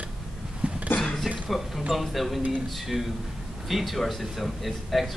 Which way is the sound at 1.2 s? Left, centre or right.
Right.